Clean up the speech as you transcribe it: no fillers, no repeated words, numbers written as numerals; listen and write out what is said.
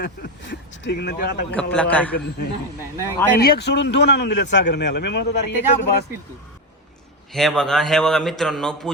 Sting ते आता कोणाला गपला का? ऐकत नाही. आणि एक सोडून दोन आणून दिलेत सागरने याला. मी म्हणतो अरे एकच बास. हे बघा, हे बघा मित्रांनो.